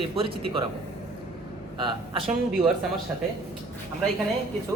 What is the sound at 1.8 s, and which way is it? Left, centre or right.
Speech, centre.